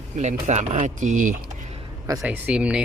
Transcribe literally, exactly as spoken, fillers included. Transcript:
แรม สาม ห้าจี ก็ใส่ซิมใน